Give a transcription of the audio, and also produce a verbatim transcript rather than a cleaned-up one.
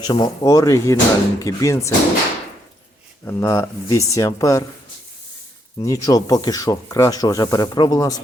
Бачимо оригінальненький бінцик на двісті ампер. Нічого поки що кращого вже перепробувано.